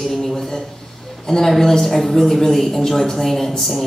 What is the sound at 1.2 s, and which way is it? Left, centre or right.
A man's voice, centre.